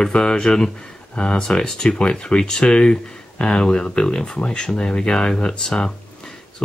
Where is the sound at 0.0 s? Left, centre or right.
Centre.